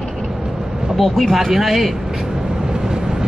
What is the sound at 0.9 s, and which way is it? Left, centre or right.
Speech, centre.